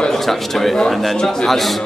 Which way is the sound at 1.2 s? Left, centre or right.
Centre.